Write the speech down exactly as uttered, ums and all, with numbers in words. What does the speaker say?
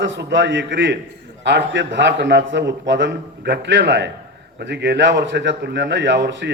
सुद्धा एकरी आठ ते दहा टनाचं उत्पादन घटलेलं आहे. म्हणजे गेल्या वर्षाच्या तुलनेनं यावर्षी.